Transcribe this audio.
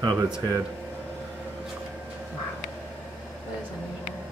Of its head. Wow. That is unusual.